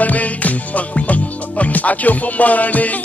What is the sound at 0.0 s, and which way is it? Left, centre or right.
Music, left.